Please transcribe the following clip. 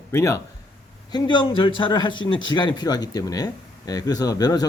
왜냐? 행정 절차를 할 수 있는 기간이 필요하기 때문에. 예, 그래서 면허.